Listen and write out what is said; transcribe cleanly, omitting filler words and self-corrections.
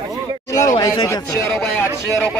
700 रुपये, 800 रुपये.